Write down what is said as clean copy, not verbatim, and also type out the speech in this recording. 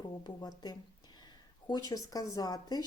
Пробувати. Хочу сказати,